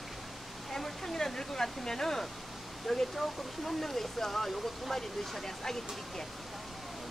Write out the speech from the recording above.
해물탕에다 넣을 것 같으면은 여기 조금 힘없는 거 있어. 요거 두 마리 넣으셔. 내가 싸게 드릴게.